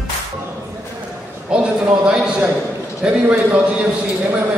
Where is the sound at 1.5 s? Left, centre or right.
Centre.